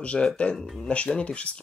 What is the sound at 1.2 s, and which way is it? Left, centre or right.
Speech, left.